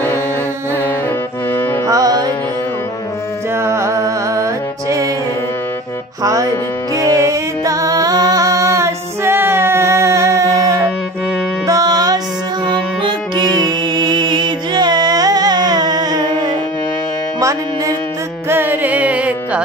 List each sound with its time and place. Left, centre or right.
0.7 s music: left
1.9 s music: right
3.5 s music: right
6.2 s music: right
12.6 s music: right
17.4 s music: right
18.5 s music: right